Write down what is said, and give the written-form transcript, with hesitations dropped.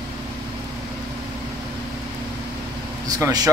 Just going to shut.